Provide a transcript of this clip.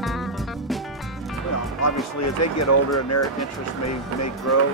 Well, obviously, as they get older and their interests may grow,